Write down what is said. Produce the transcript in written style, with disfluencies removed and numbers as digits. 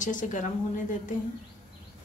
अच्छे से गर्म होने देते हैं।